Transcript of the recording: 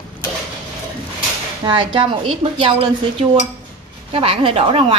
Rồi cho một ít mứt dâu lên sữa chua. Các bạn có thể đổ ra ngoài.